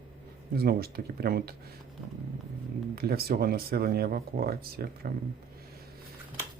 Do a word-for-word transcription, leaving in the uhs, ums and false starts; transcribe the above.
І знову ж таки, прямо от м, для всього населення евакуація. Прям.